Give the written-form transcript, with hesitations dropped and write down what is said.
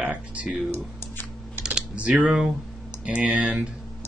Back to 0, and